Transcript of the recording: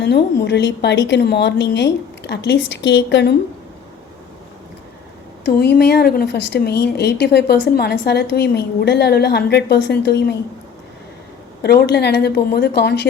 முரளி படிக்கணும், மார்னிங்கே அட்லீஸ்ட் கேட்கணும். தூய்மையாக இருக்கணும் ஃபஸ்ட்டு மெயின். 85% மனசால் தூய்மை, உடல் அளவில் 100% தூய்மை. ரோட்டில் நடந்து போகும்போது கான்ஷியஸ்.